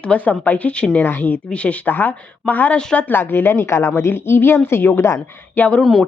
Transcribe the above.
संपायची चिन्हे नाहीत. विशेषतः महाराष्ट्रात लागलेल्या निकालामधील ईव्हीएमचे योगदान यावरून.